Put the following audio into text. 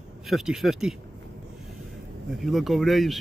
50-50. If you look over there, you see.